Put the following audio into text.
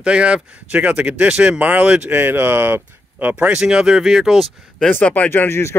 They have. Check out the condition, mileage, and pricing of their vehicles. Then stop by Johnny's Used Car.